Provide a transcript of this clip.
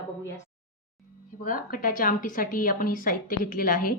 बघूया. हे बघा, कटाच्या आमटीसाठी आपण हे साहित्य घेतलेलं आहे.